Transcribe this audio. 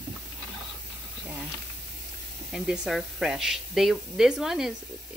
Yeah. And these are fresh. This one is